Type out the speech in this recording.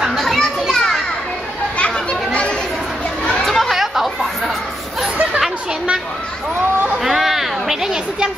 怎么还要倒反呢？安全吗？哦。啊，别人也是这样。